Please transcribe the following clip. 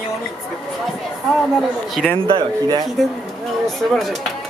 用に作ってます。ああ、なるほど。秘伝だよ、秘伝。秘伝、素晴らしい。